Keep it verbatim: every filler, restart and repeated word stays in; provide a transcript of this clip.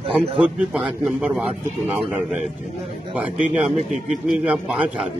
हम खुद भी पांच नंबर वार्ड से चुनाव लड़ रहे थे, पार्टी ने हमें टिकट नहीं दिया, पांच आदमी।